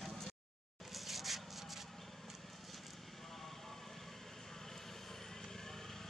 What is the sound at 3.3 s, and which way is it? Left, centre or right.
Vehicle, centre.